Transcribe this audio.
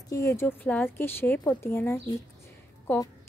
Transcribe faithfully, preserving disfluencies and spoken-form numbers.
कि ये जो फ्लावर की शेप होती है ना, ये कॉक।